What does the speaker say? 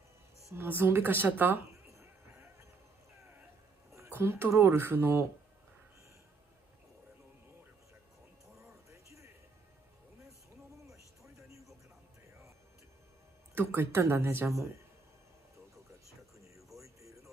もうゾンビ化しちゃった。コントロール不能。どっか行ったんだね、じゃあもう。